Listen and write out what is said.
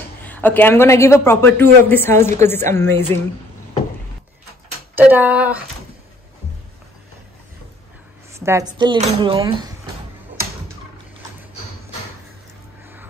Okay, I'm gonna give a proper tour of this house because it's amazing. Ta-da! So that's the living room.